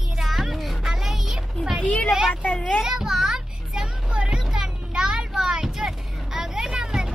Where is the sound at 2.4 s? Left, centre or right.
Left.